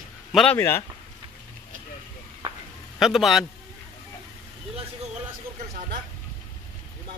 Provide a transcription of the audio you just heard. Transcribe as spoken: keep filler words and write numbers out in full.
Marami na? Saan dumaan? Hindi lang siguro, wala siguro kalsada.